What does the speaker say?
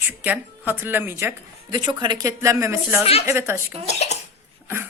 Küçükken hatırlamayacak. Bir de çok hareketlenmemesi lazım. Evet aşkım.